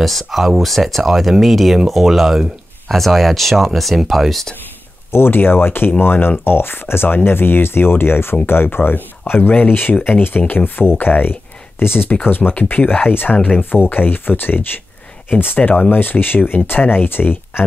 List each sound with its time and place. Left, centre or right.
0.0 s speech: centre
5.1 s speech: left